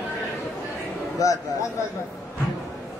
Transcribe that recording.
बस बस बस बस।